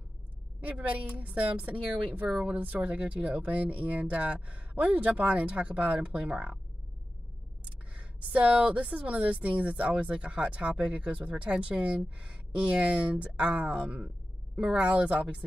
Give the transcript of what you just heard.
Hey everybody, so I'm sitting here waiting for one of the stores I go to to open, and I wanted to jump on and talk about employee morale. So this is one of those things that's always like a hot topic. It goes with retention, and morale is obviously